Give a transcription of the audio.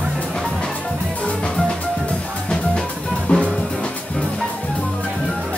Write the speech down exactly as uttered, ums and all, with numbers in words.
(no speech)